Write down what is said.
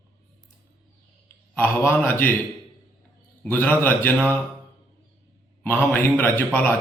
આહવાન આજે ગુજરાત રાજ્યના મહામહિમ રાજ્યપાલ.